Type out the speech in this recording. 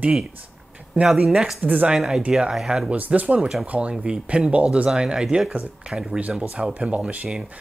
Now, the next design idea I had was this one, which I'm calling the pinball design idea because it kind of resembles how a pinball machine